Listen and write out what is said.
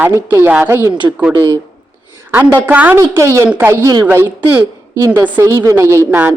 காணிக்கையாக இன்று கொடு. அந்த காணிக்கை என் கையில் வைத்து இந்த செய்வினையை நான்